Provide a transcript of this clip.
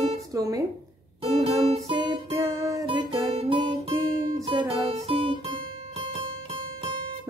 Slow में, तुम हमसे प्यार करने की जरा सी।